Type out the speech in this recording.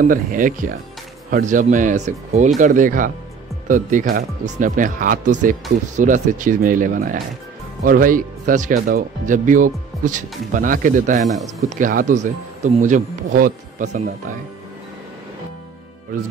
अंदर है क्या। और जब मैं ऐसे खोल कर देखा तो देखा उसने अपने हाथों से एक खूबसूरत सी चीज़ मेरे लिए बनाया है। और भाई सच कहता हूँ, जब भी वो कुछ बना के देता है ना खुद के हाथों से, तो मुझे बहुत पसंद आता है। और उस